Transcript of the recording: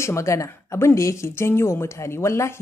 Shi magana abin da yake janyo wa mutane wallahi.